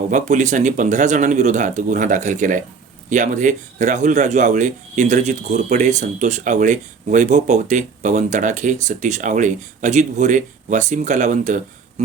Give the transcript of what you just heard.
नवबाग पोलिसांनी 15 जणांविरोधात गुन्हा दाखल केला आहे. यामध्ये राहुल राजू आवळे, इंद्रजित घोरपडे, संतोष आवळे, वैभव पवते, पवन तडाखे, सतीश आवळे, अजित भोरे, वासिम कलावंत.